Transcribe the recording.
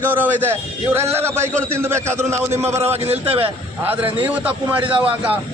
ಗೌರವ ಇದೆ. ಇವರೆಲ್ಲರ ಬೈಗಳು ತಿಂದು ಬೇಕಾದ್ರೂ ನಾವು ನಿಮ್ಮ ಪರವಾಗಿ ನಿಲ್ತೇವೆ. ಆದರೆ ನೀವು ತಪ್ಪು ಮಾಡಿದವಾಗ.